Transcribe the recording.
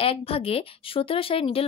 এক ভাগে 17 সারি নিডল।